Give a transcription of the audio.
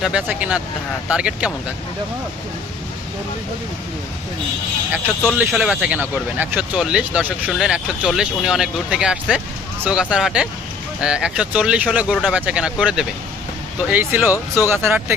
এটা বেচা কেনা টার্গেট কেমন কাকা? 140 হলে বেচা কেনা করবেন। 140। দর্শক শুনলেন, 140। উনি অনেক দূর থেকে আসছে চৌগাছার হাটে। 140 হলে গরুটা বেচা কেনা করে দেবে। তো এই ছিল চৌগাছার হাট থেকে।